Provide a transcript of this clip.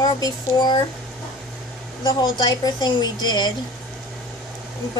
Before the whole diaper thing we did.